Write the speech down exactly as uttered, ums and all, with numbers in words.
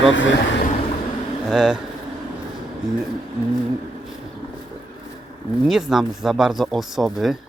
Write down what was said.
Drodzy, e, nie znam za bardzo osoby,